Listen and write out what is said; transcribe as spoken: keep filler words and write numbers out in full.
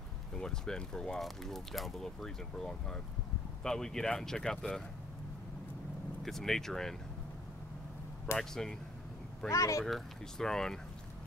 Than what it's been for a while. We were down below freezing for a long time. Thought we'd get out and check out the, get some nature in. Braxton, bring you over here. He's throwing.